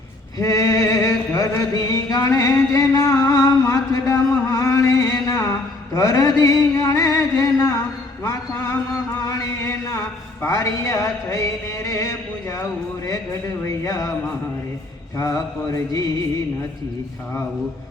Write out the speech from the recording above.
હે ધર ધીંગાણે જેના માથડા મહાણેના, ધર ધીંગાણે જેના માથા મહાણેના, પારિયા થઈને રે પૂજાવું રે ગઢવૈયા, મારે ઠાકોરજી નથી થાવું.